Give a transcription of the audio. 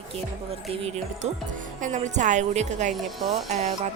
അപ്പോൾ വെറുതെ വീഡിയോ എടുത്തു. അങ്ങനെ നമ്മൾ ചായ കൂടിയൊക്കെ കഴിഞ്ഞപ്പോൾ.